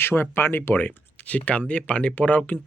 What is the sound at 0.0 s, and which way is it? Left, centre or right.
Speech, left.